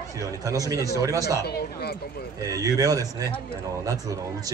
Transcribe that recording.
非常に楽しみにしておりました。ゆうべはですね、夏の打ち